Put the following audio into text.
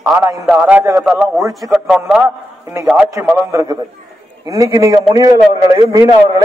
ஆனா இந்த அராஜகத்தெல்லாம் ஒழிச்சு கட்டணும்னா இன்னைக்கு ஆட்சி மலர்ந்திருக்குது. இன்னைக்கு நீங்க முனிவேல் அவர்களையும் மீனா அவர்களையும்.